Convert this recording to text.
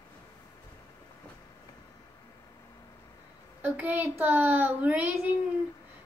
Okay, the reading.